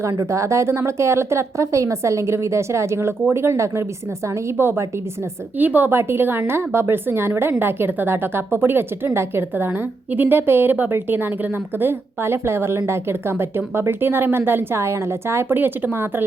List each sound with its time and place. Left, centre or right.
0.0 s a woman's voice: right